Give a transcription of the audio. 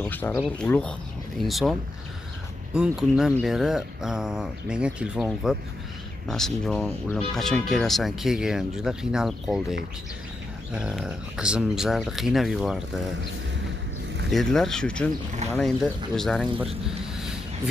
Yoshlari bir ulug' inson 10 kundan beri menga telefon qilib, "Nasimjon o'g'lim, qachon kelasan, kelgin, juda qiynalib qoldik, qizim bizlarni qiynab yubordi", dedilar. Shu uchun mana endi o'zlaring bir.